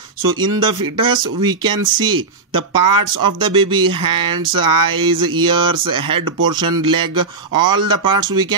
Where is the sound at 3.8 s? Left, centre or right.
Right.